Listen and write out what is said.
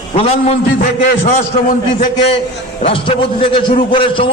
প্রধানমন্ত্রী থেকে স্বরাষ্ট্রমন্ত্রী থেকে রাষ্ট্রপতি থেকে শুরু করে।